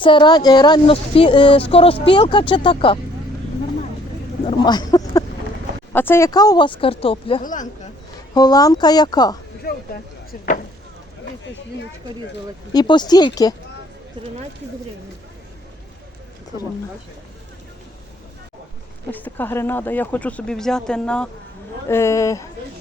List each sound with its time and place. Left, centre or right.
0.0 s speech: centre
4.4 s speech: centre
8.3 s speech: centre
9.7 s speech: left
12.7 s speech: centre
19.1 s speech: centre